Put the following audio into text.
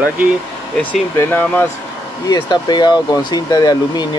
Aquí es simple nada más y está pegado con cinta de aluminio.